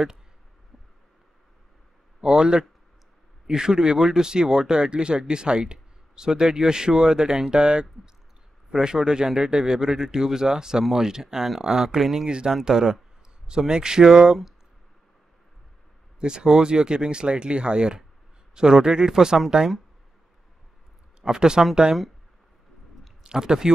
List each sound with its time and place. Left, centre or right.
2.2 s speech: centre
16.2 s speech: centre
21.2 s speech: centre
23.2 s speech: centre